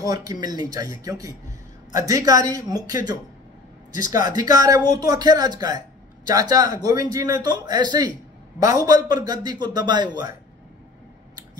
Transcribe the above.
और की मिलनी चाहिए, क्योंकि अधिकारी मुख्य जो जिसका अधिकार है वो तो अखेराज का है। चाचा गोविंद जी ने तो ऐसे ही बाहुबल पर गद्दी को दबाए हुआ है।